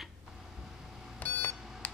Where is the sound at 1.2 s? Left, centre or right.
Left.